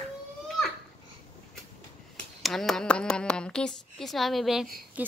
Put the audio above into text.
Kiss, kiss mommy, babe. Kiss.